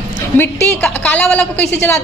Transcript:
मिट्टी काला वाला को कैसे जलाते?